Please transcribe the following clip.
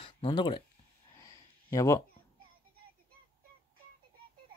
なんだこれ。やば。